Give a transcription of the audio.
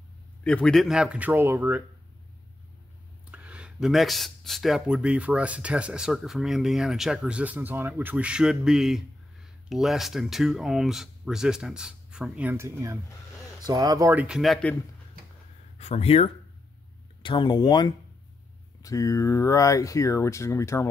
If we didn't have control over it, the next step would be for us to test that circuit from end to end and check resistance on it, which we should be less than 2 ohms resistance from end to end. So I've already connected from here, terminal 1, to right here, which is going to be terminal